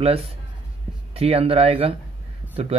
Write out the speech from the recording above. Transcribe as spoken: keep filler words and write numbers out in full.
Plus three अंदर आएगा तो।